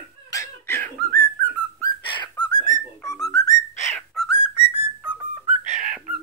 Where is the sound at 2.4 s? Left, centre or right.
Centre.